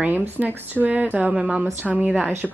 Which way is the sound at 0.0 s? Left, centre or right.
Right.